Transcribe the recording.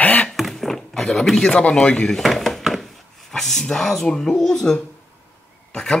Hä? Alter, da bin ich jetzt aber neugierig. Was ist denn da so lose? Da kann